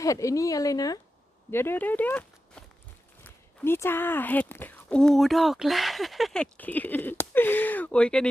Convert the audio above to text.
เห็ดไอ้นี่อะไรนะ เดี๋ยวเดี๋ยวเดี๋ยวเดี๋ยว นี่จ้าเห็ดอูดอกแรก โอ้ยแค่นี้